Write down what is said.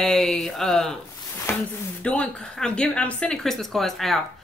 I'm sending Christmas cards out.